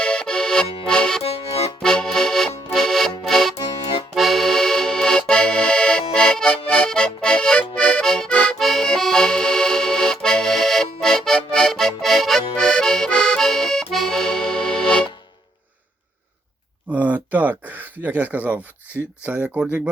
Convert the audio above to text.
Так, як я сказав, цей акордик.